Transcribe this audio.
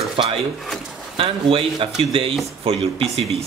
File and wait a few days for your PCBs.